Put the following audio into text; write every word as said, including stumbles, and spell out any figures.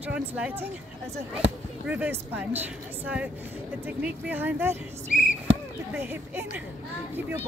Translating as a reverse punch. So the technique behind that is to put the hip in, keep your